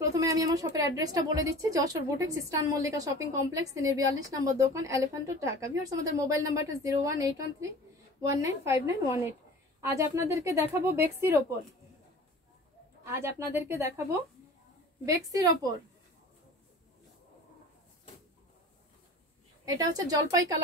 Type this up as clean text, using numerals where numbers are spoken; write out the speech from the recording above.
প্রথমে আমি আমার শপের অ্যাড্রেসটা বলে দিচ্ছি। Jessore boutiques, eastern Mallika shopping complex, 342 নম্বর দোকান, elephant road, Dhaka. Viewers, আমাদের মোবাইল নাম্বারটা 01813195918। আজ আপনাদেরকে দেখাবো বেক্সির ওপর। আজ আপনাদেরকে দেখাবো বেক্সির ওপর। এটা হচ্ছে জলপাই কালার।